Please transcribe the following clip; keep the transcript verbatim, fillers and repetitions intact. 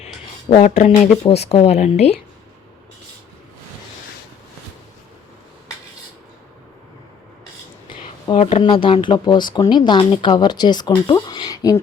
Water అనేది పోసుకోవాలండి. Water దాంట్లో పోసుకుని దాన్ని కవర్ చేసుకుంటూ.